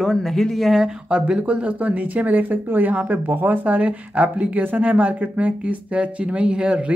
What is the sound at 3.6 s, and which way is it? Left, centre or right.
Speech, right.